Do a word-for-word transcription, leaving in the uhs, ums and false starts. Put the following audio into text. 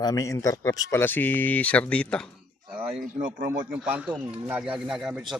Maraming intercrops pala si Sir dito. Saka yung pinopromote yung Phantom, ginagawa ginagamit sa